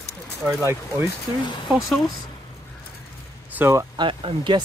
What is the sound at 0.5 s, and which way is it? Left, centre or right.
Speech, right.